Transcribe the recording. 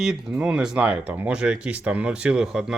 Ну, не знаю, там, може якісь там 0,1.